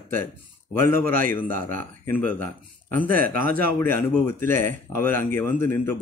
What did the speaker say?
கர்த்தர் வல்லவராய் இருந்தாரா என்பதுதான். அந்த ராஜாவுடைய அனுபவத்தில் அவர் அங்கே வந்து நின்ற.